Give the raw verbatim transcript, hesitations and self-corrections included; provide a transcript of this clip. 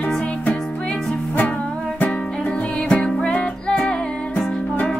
Take this way too far and leave you breathless. Or